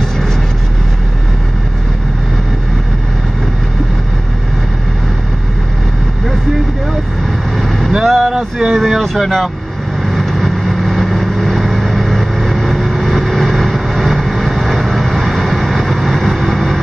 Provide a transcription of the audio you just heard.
You guys see anything else? No, I don't see anything else right now.